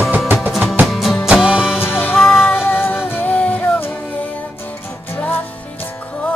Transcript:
Mary had a little lamb, the prophets called.